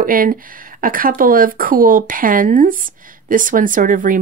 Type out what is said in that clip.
In a couple of cool pens. This one sort of